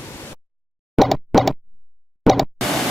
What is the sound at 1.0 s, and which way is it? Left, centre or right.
Plop, centre.